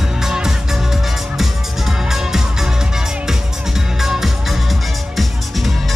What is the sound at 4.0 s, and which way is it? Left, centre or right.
Music, centre.